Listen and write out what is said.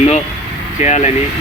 చేయాలని.